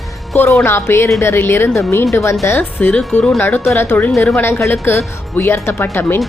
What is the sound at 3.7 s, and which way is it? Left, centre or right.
Speech, left.